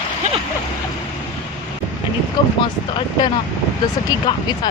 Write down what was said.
आणि इतकं मस्त वाटतं ना, जसं की गावीच.